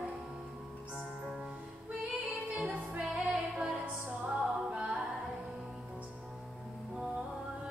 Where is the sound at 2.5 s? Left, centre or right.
Right.